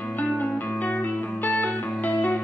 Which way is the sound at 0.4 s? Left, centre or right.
Left.